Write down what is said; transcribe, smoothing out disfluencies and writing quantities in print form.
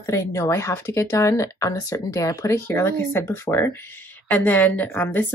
That I know I have to get done on a certain day, I put it here, like I said before. And then this